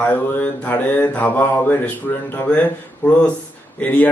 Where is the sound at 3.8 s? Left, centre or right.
Centre.